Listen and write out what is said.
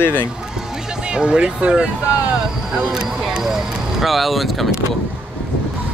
Leaving. We should leave. We're waiting for Elowen's here. Yeah. Oh, Elowen's coming. Cool.